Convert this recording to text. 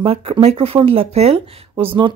Microphone lapel was not